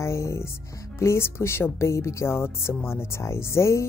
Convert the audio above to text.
Please push your baby girl to monetization.